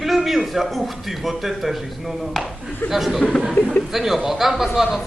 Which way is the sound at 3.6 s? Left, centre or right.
Left.